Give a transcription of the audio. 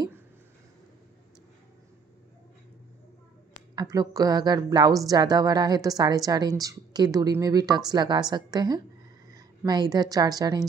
आप लोग अगर ब्लाउज़ ज़्यादा बड़ा है तो 4.5 इंच की दूरी में भी टक्स लगा सकते हैं। मैं इधर 4-4 इंच।